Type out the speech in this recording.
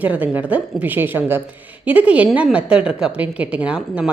செஞ்சுறதுங்கிறது விசேஷங்க. இதுக்கு என்ன மெத்தட் இருக்குது அப்படின்னு கேட்டிங்கன்னா, நம்ம